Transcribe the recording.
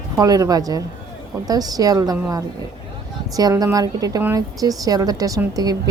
ফলের বাজার। কোথায়? শিয়ালদা মার্কেট। শিয়ালদা মার্কেট এটা মনে হচ্ছে শিয়ালদা স্টেশন থেকে।